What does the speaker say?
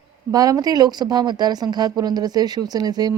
बारामती लोकसभा मतदारसंघात पुरंदरचे शिवसेनेचे.